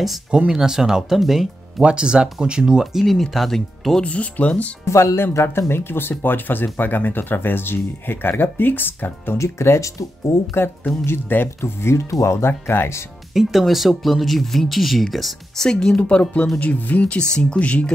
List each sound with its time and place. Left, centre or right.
0.5 s speech: centre
1.8 s speech: centre
3.1 s speech: centre
4.0 s speech: left
4.8 s speech: left
9.4 s speech: left
10.5 s speech: left
11.8 s speech: left
13.3 s speech: centre
16.0 s speech: left